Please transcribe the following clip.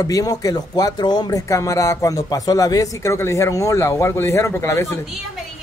Vimos que los cuatro hombres, cámara, cuando pasó la Bessy, creo que le dijeron hola o algo le dijeron, porque la Bessy le...